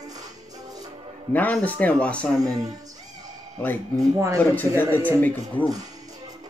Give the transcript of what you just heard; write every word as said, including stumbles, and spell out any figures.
Now I understand why Simon like put them Wanted them together, yeah. together to make a group.